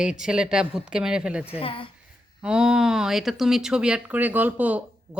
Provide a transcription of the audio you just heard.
এই ছেলেটা ভূতকে মেরে ফেলেছে। হ্যাঁ। ও, এটা তুমি ছবি আর্ট করে গল্প।